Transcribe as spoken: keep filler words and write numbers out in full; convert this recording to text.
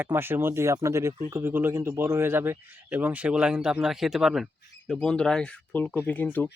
এক মাসের মধ্যেই আপনাদের এই ফুলকপিগুলো কিন্তু বড় হয়ে যাবে এবং সেগুলো কিন্তু আপনারা খেতে পারবেন। তো বন্ধুরা, এই ফুলকপি কিন্তু।